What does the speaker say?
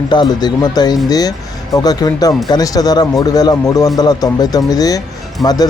Quintal దిగుమతి అయింది. ఒక క్వింటం కనిష్ట ధర 3,399, మధ్య.